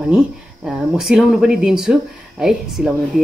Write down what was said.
अनि म सिलाउनु पनि दिन्छु है, सिलाउनु दिए।